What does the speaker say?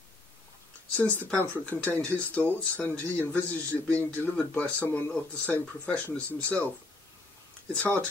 Since the pamphlet contained his thoughts and he envisaged it being delivered by someone of the same profession as himself, it's hard to